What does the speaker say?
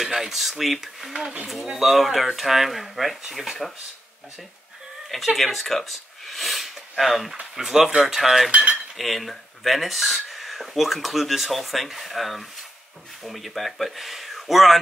Night's sleep. We've loved our time, right? She gave us cups, you see? And she gave us cups. We've loved our time in Venice. We'll conclude this whole thing when we get back, but we're on.